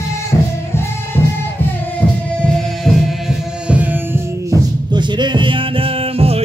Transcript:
To shirene yanda.